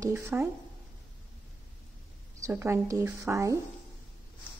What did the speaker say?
25. So 25.